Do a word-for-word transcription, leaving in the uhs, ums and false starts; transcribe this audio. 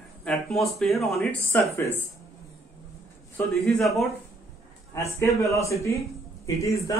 atmosphere on its surface. So this is about escape velocity. It is the